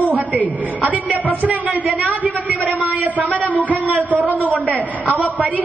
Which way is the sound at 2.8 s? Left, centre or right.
Right.